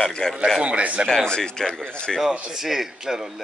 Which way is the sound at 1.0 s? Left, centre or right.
Centre.